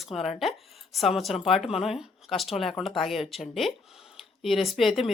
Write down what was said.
చేసుకున్నారంటే సంవత్సరం పాటు మనం కష్టం లేకుండా తాగేయచ్చండి. ఈ రెసిపీ అయితే.